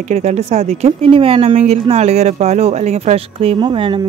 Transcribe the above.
എടുക്കാനായിട്ട് സാധിക്കും. ഇനി വേണമെങ്കിൽ നാളികേരപ്പാലോ അല്ലെങ്കിൽ ഫ്രഷ് ക്രീമോ വേണമെങ്കിൽ.